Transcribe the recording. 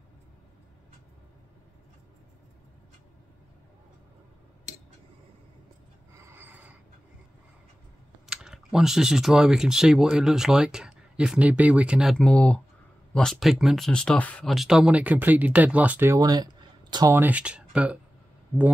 Once this is dry, we can see what it looks like. If need be, we can add more rust pigments and stuff. I just don't want it completely dead rusty. I want it tarnished but worn.